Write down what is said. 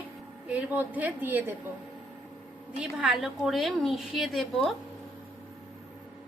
এর মধ্যে দিয়ে দেব। দিয়ে ভালো করে মিশিয়ে দেব।